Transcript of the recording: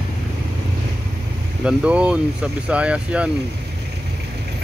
Hanggang doon sa Visayas yan.